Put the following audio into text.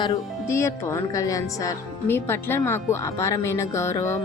Dear Pawan Kalyan sir, మీ పట్ల మాకు అపారమైన గౌరవం.